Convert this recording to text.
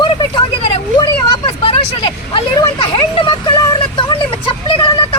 ಊರು ಬಿಟ್ಟು ಹೋಗಿದ್ದಾರೆ. ಊರಿಗೆ ವಾಪಸ್ ಬರೋಷ್ಟ್ರಲ್ಲಿ ಅಲ್ಲಿರುವಂತ ಹೆಣ್ಣು ಮಕ್ಕಳು ಅವ್ರನ್ನ ತಗೊಂಡು ನಿಮ್ಮ ಚಪ್ಪಲಿಗಳನ್ನ.